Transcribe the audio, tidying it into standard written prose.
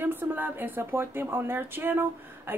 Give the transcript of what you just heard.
Them some love and support them on their channel.